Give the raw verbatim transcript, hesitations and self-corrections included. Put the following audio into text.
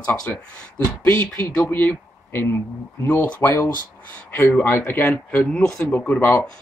Fantastic. There's B P W in North Wales, who I, again, heard nothing but good about.